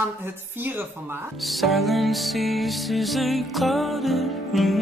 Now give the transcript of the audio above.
Het vieren vandaag. Silence ceases a clouded room.